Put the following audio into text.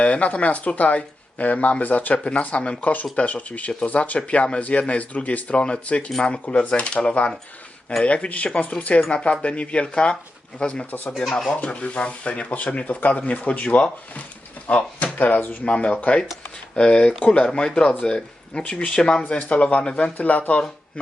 Natomiast tutaj mamy zaczepy na samym koszu, też oczywiście to zaczepiamy z jednej, z drugiej strony, cyk i mamy cooler zainstalowany. Jak widzicie, konstrukcja jest naprawdę niewielka. Wezmę to sobie na bok, żeby Wam tutaj niepotrzebnie to w kadr nie wchodziło. O, teraz już mamy ok. Cooler, moi drodzy, oczywiście mamy zainstalowany wentylator.